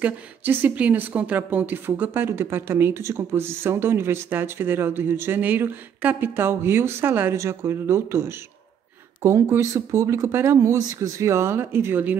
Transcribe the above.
Disciplinas Contraponto e Fuga para o Departamento de Composição da Universidade Federal do Rio de Janeiro, Capital Rio, salário de acordo doutor. Concurso público para músicos, viola e violino.